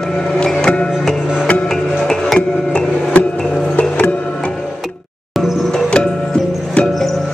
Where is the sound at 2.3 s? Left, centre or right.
Left.